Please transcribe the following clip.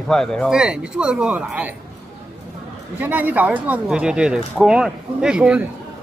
快呗，是吧？对，你做都做不来。你现在你找人做都做。对对对对，工这工。